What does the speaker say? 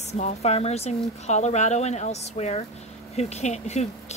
Small farmers in Colorado and elsewhere who can't